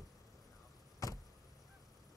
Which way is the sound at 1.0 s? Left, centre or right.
Left.